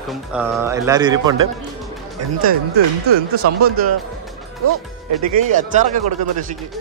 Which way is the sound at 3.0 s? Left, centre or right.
Right.